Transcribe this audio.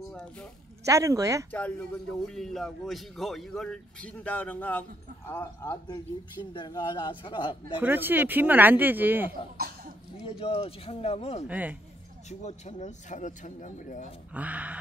자른 거야? 자르고 이제 올리려고 이걸 빈다는 거 아들이 빈다는 거 알아 사람. 그렇지, 비면 안 되지. 이게 저 향나무는 네. 죽어 천년 살아 천년 그래. 아.